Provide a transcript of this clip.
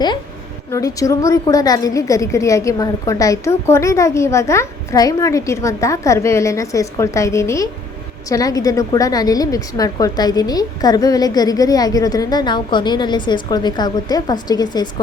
ನೋಡಿ, ಚುರುಮುರಿ ಕೂಡ ನಾನಿಲ್ಲಿ ಗರಿ ಗರಿಯಾಗಿ ಮಾಡ್ಕೊಂಡಾಯಿತು. ಕೊನೆಯದಾಗಿ ಇವಾಗ ಫ್ರೈ ಮಾಡಿಟ್ಟಿರುವಂತಹ ಕರಿಬೇವೆಲೆನ ಸೇರಿಸ್ಕೊಳ್ತಾ ಇದ್ದೀನಿ. ಚೆನ್ನಾಗಿ ಇದನ್ನು ಕೂಡ ನಾನಿಲ್ಲಿ ಮಿಕ್ಸ್ ಮಾಡ್ಕೊಳ್ತಾ ಇದ್ದೀನಿ. ಕರಿಬೇವೆಲೆ ಗರಿ ಗರಿ ಆಗಿರೋದ್ರಿಂದ ನಾವು ಕೊನೆಯಲ್ಲೇ ಸೇರಿಸ್ಕೊಳ್ಬೇಕಾಗುತ್ತೆ, ಫಸ್ಟಿಗೆ.